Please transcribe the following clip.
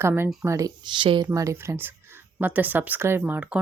Comment ಮಾಡಿ, share ಮಾಡಿ friends. ಮತ್ತು ಸಬ್ಸ್ಕ್ರೈಬ್ ಮಾಡ್ಕೊಂಡು.